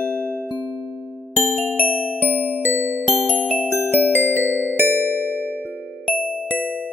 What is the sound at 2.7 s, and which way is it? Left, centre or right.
Music, right.